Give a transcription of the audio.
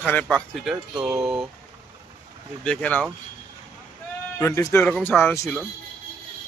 এখানে পার্ক স্ট্রিটে। তো দেখে নাও, 25-তে এরকম সাজানো ছিল।